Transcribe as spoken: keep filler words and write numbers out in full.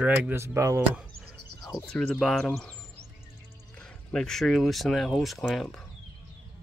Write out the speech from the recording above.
Drag this bellow out through the bottom. Make sure you loosen that hose clamp.